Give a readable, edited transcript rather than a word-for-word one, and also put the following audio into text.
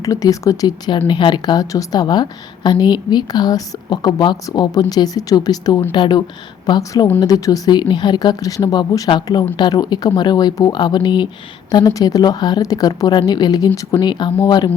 తీసుకొచ్చి ఇచ్చాడు నిహారిక, చూస్తావా అని వికాస్ ఒక బాక్స్ ఓపెన్ చేసి చూపిస్తూ ఉంటాడు. బాక్స్లో ఉన్నది చూసి నిహారిక, కృష్ణబాబు షాక్లో ఉంటారు. ఇక మరోవైపు అవని తన చేతిలో హారతి కర్పూరాన్ని వెలిగించుకుని అమ్మవారి